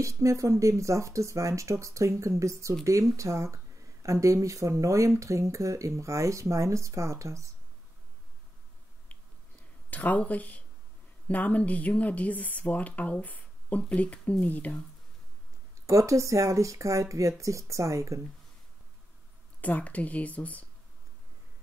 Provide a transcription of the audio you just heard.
Nicht mehr von dem Saft des Weinstocks trinken bis zu dem Tag, an dem ich von neuem trinke im Reich meines Vaters. Traurig nahmen die Jünger dieses Wort auf und blickten nieder. Gottes Herrlichkeit wird sich zeigen, sagte Jesus.